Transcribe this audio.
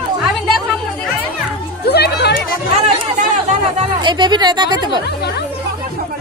এই বেবিটা তাকাইতে বল।